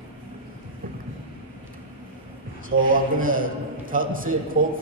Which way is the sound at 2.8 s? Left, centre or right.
Right.